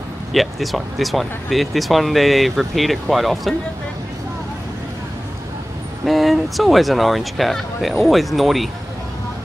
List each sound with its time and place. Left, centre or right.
0.3 s speech: centre
6.0 s speech: centre